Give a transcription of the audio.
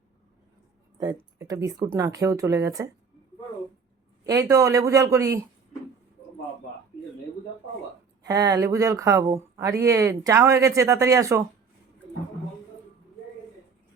তাই একটা বিস্কুট না খেয়েও চলে গেছে। এই তো লেবু জল করি। হ্যাঁ, লেবু জল খাওয়াবো। আর ইয়ে চা হয়ে গেছে, তাড়াতাড়ি আসো।